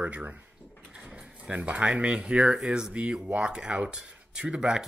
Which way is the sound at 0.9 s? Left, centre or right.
Centre.